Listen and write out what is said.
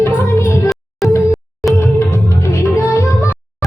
হৃদয়।